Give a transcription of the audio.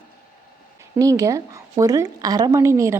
நீங்கள் ஒரு அரை மணி நேரம்.